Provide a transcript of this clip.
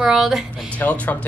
World. Until Trump.